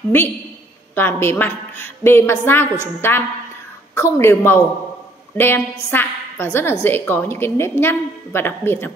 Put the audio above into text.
Mịn toàn bề mặt. Bề mặt da của chúng ta không đều màu, đen, sạm và rất là dễ có những cái nếp nhăn, và đặc biệt là.